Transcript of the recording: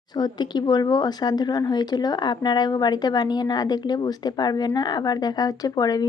সত্যি কি বলবো, অসাধারণ হয়েছিল। আপনারা বাড়িতে বানিয়ে না দেখলে বুঝতে পারবেন না। আবার দেখা হচ্ছে পরে।